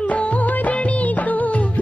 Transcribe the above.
मोरनी तू।